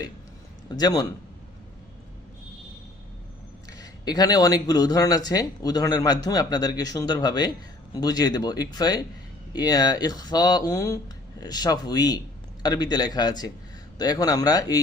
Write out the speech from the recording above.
যেমন এখানে অনেকগুলো উদাহরণ আছে, উদাহরণের মাধ্যমে আপনাদেরকে সুন্দরভাবে বুঝিয়ে দেব। ইখফাউ শাফুই আরবিতে লেখা আছে। তো এখন আমরা এই